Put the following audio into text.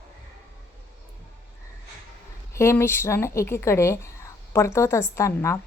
हे मिश्रण एकीकडे परतवत असताना.